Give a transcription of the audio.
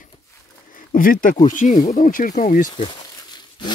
O vídeo tá curtinho, vou dar um tiro com a Whisper.